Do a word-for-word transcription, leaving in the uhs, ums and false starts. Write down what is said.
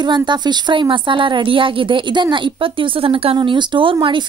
ಇರುವಂತಹ fish fry masala ರೆಡಿಯಾಗಿದೆ. ಇದನ್ನ ಇಪ್ಪತ್ತು ದಿವಸ ತನಕ ನೀವು ಸ್ಟೋರ್ ಮಾಡಿ.